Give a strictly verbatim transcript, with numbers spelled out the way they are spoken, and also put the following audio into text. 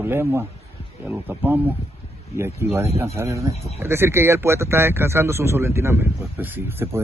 Problema, ya lo tapamos y aquí va a descansar Ernesto. Es decir, que ya el poeta está descansando Zunzuntenambe. Pues, pues sí, se puede.